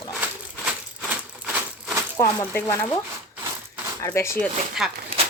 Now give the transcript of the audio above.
কম অর্ধেক বানাবো আর বেশি অর্ধেক থাক।